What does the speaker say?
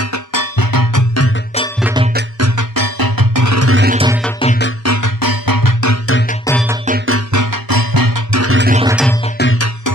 (no speech)